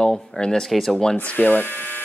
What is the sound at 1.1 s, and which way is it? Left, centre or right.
Speech, left.